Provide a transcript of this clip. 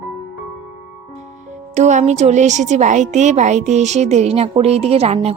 তো আমি চলে এসেছি বাড়িতে। বাড়িতে এসে দেরি না করে এইদিকে রান্না।